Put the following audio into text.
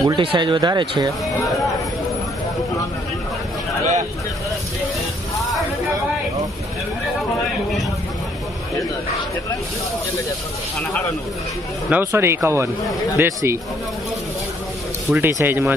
ઉલટી સાઈઝ વધારે છે. 951 દેશી ઉલટી સાઈઝમાં.